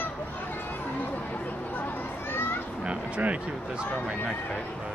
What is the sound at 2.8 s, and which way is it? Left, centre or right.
Speech, right.